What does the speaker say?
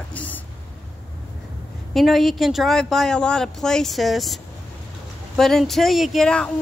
You know, you can drive by a lot of places, but until you get out and